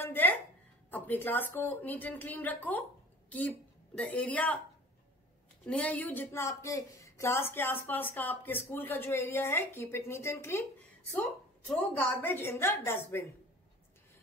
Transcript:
There. अपनी class को neat and clean रखो। Keep the area near you, जितना आपके क्लास के आसपास का, आपके स्कूल का जो एरिया है, keep it neat and clean. So throw garbage in the dustbin.